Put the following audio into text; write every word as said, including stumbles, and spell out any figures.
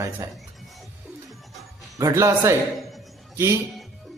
आहे. घडलं असं आहे की.